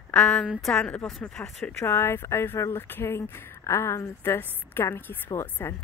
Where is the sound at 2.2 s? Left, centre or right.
Left.